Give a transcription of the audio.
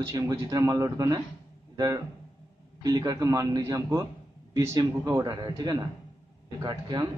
हमको जितना माल लोड करना है इधर क्लिक करके मान लीजिए हमको 20 MQ का ऑर्डर है, ठीक है ना। ये काट के हम।